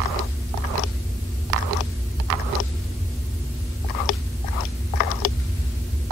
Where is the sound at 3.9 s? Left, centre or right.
Left.